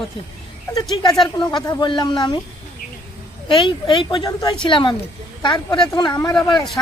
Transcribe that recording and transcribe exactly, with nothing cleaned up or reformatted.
আচ্ছা ঠিক আছে, আর কোনো কথা বললাম না আমি। এই এই পর্যন্তই ছিলাম আমি। তারপরে তখন আমার আবার।